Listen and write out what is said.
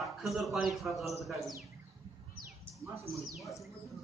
अख्खं जर पाणी खराब झालं तर काय होईल?